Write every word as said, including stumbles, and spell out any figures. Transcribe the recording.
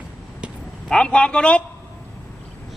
ตามความเคารพ